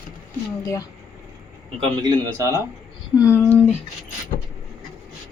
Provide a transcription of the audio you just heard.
ఇదిగో. ఇంకా మిగిలింది కదా చాలా. ఉంది.